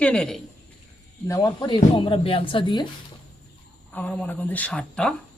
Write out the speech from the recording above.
টেনে নেই। নেওয়ার পরে এরকম আমরা বেলচা দিয়ে আমরা মনে করেন যে সারটা।